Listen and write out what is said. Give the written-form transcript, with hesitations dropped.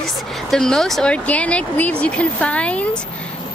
The most organic leaves you can find.